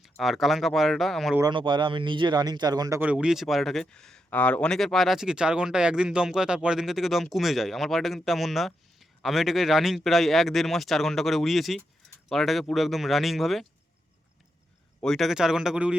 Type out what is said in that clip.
আর কালাঙ্কা পায়রাটা আমার ওড়ানো পায়রা, আমি নিজে রানিং 4 ঘন্টা করে উড়িয়েছি পায়রাটাকে। আর অনেকের পায়রা আছে কি 4 ঘন্টা একদিন দম করে, তারপরের দিনকে থেকে দম কমে যায়। আমার পায়রাটা কিন্তু তেমন না, আমি এটাকে রানিং প্রায় 1-1.5 মাস 4 ঘন্টা করে উড়িয়েছি পায়রাটাকে পুরো একদম রানিংভাবে। ওইটাকে 4 ঘন্টা করে উড়িয়ে।